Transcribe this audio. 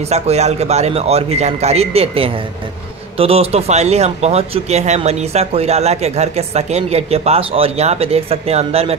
मनीषा कोइराला के बारे में और भी जानकारी देते हैं। तो दोस्तों फाइनली हम पहुंच चुके हैं मनीषा कोइराला के घर के सेकेंड गेट के पास और यहाँ पे देख सकते हैं अंदर में।